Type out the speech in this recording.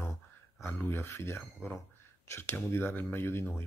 A lui affidiamo, però cerchiamo di dare il meglio di noi.